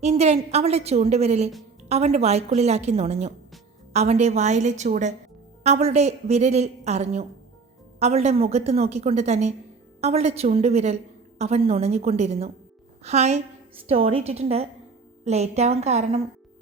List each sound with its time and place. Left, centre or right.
0.0 s a woman's voice: right